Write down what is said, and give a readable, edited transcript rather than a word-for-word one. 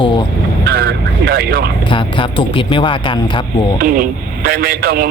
ได้อยู่ ครับครับถูกผิดไม่ว่ากันครับปู่ ไม่ต้อง